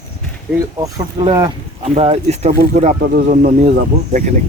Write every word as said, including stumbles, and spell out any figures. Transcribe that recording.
এই অপশনগুলো আমরা স্টেবল করে আপনাদের জন্য নিয়ে যাব। দেখেন।